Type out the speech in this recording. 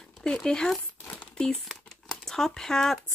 It has these top hats.